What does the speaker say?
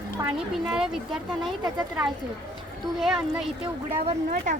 पाणी पिणाऱ्या विद्यार्थ्यांनाही त्याचा त्रास होईल. तू हे अन्न इथे उघड्यावर न टाक.